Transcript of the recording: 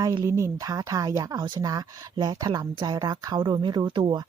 ลินินท้าทายอยากเอาชนะ และถลำใจรักเขาโดยไม่รู้ตัว